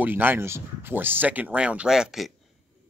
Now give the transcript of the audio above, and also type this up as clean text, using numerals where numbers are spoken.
49ers for a second round draft pick.